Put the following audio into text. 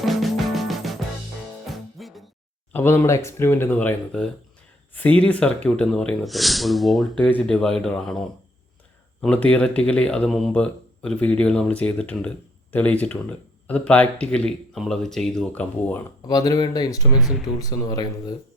അപ്പോൾ നമ്മുടെ എക്സ്പെരിമെന്റ് എന്ന് പറയുന്നത് സീരീസ് സർക്യൂട്ട് എന്ന് പറയുന്നത് ഒരു വോൾട്ടേജ് ഡിവൈഡർ ആണോ? നമ്മൾ തിയററ്റിക്കലി അത് മുമ്പ് ഒരു വീഡിയോയിൽ നമ്മൾ ചെയ്തിട്ടുണ്ട്, തെളിയിച്ചിട്ടുണ്ട്. അത് പ്രാക്ടിക്കലി നമ്മളത് ചെയ്തു നോക്കാൻ പോവുകയാണ്. അപ്പോൾ അതിനുവേണ്ട ഇൻസ്ട്രുമെൻസും ടൂൾസ് എന്ന് പറയുന്നത്